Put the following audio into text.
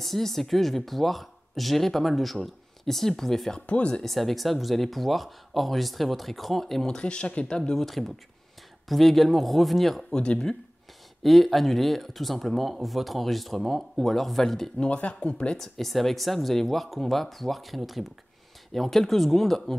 Ici, c'est que je vais pouvoir gérer pas mal de choses. Ici, vous pouvez faire pause et c'est avec ça que vous allez pouvoir enregistrer votre écran et montrer chaque étape de votre e-book. Vous pouvez également revenir au début et annuler tout simplement votre enregistrement ou alors valider. Nous, on va faire complète et c'est avec ça que vous allez voir qu'on va pouvoir créer notre e-book. Et en quelques secondes, on